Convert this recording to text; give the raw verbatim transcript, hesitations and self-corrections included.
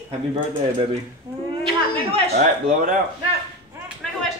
Happy birthday, baby. Make a wish. All right, blow it out. No. Make a wish.